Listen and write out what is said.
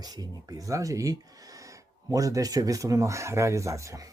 Осінні пейзажі і може дещо висловлено реалізацію.